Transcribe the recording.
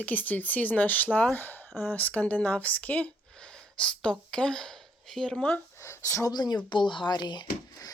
Такі стільці знайшла скандинавські, Стоке фірма, зроблені в Болгарії.